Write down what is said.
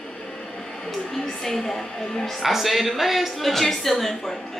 You say that, but you're still, I said it last time. But you're still in fourth place.